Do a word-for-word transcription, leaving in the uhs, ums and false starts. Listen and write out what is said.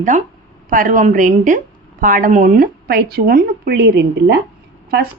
பருவம் ரெண்டு, பாடம் ஒன்று, பயிற்சி ஒன்று புள்ளி ரெண்டில் ஃபஸ்ட்.